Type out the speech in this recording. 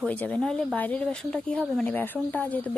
হয়ে যাবে। নইলে বাইরের বেসনটা কী হবে, মানে বেসনটা যেহেতু।